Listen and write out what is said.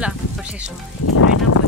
Pues eso, y Lorena pues.